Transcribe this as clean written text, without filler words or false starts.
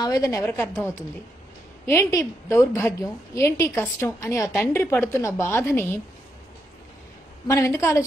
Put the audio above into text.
ఆవేదన ఎవరికి అర్థమవుతుంది? ఏంటి దౌర్భాగ్యం, ఏంటి కష్టం అని ఆ తండ్రి పడుతున్న బాధని మనం ఎందుకు